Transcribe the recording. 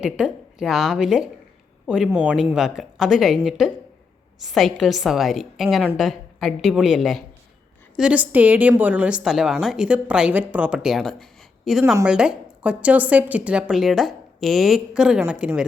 ഇട്ടിട്ട് രാവിലെ ഒരു മോർണിംഗ് വാക്ക്, അത് കഴിഞ്ഞിട്ട് സൈക്കിൾ സവാരി. എങ്ങനെയുണ്ട്? അടിപൊളിയല്ലേ? ഇതൊരു സ്റ്റേഡിയം പോലുള്ളൊരു സ്ഥലമാണ്. ഇത് പ്രൈവറ്റ് പ്രോപ്പർട്ടിയാണ്. ഇത് നമ്മളുടെ കൊച്ചൗസേപ്പ് ചിറ്റിലപ്പള്ളിയുടെ ഏക്കർ കണക്കിന് വരുന്ന.